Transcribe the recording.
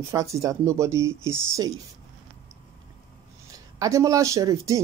Fact is that nobody is safe. Ademola Sheriffdeen